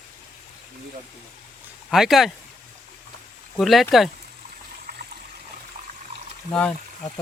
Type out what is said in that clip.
आहे काय कुर्ले आहेत काय? नाही आता.